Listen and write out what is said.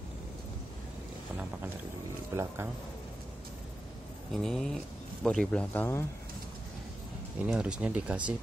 Penampakan dari belakang. Ini bodi belakang ini harusnya dikasih.